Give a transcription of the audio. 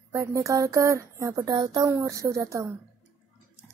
Bed निकाल कर यहाँ पर डालता हूँ और सो जाता हूँ।